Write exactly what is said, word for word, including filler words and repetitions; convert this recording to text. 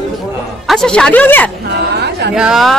अच्छा शादी हो गया? यार।